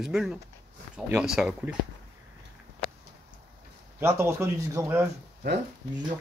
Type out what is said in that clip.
Sbull, non? Ça a coulé. Là, t'en penses quoi du disque d'embrayage? Hein? L'usure.